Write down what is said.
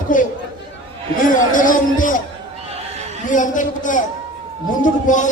నేను అండగా ఉంటే మీ అందరూ కూడా ముందుకు పోవాలి.